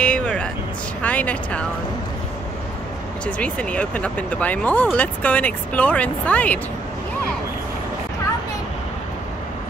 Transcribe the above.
We're at Chinatown, which has recently opened up in Dubai Mall. Let's go and explore inside. Yes.